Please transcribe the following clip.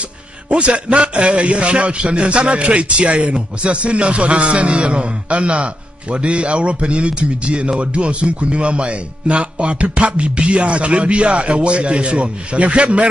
Wo sɛ na yɛhwɛ nsa no atwerɛ tia yɛ no. Ɔsɛ asɛnnua nso ɔde sɛneeɛ no ɛna wɔde aworɔ panin no tumidie na wɔde wɔn so nkonim ama yɛn. Na wapepa biribiara twerɛ biara ɛwɔ yɛ soɔ. Yɛhwɛ.